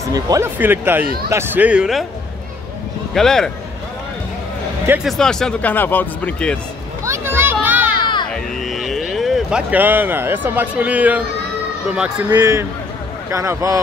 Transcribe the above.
Olha a fila que tá aí, tá cheio, né? Galera, o que é que vocês estão achando do Carnaval dos Brinquedos? Muito legal! Aí, bacana! Essa é a Max Folia, do Maximim, Carnaval.